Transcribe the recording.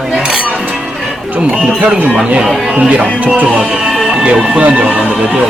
좀 근데 pairing 좀 많이 해요. 공기랑 접촉하게. 이게 오픈한 지 얼마 안 돼.